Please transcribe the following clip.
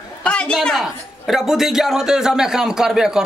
ना रे बुद्धि ज्ञान होते समय काम करबे कर।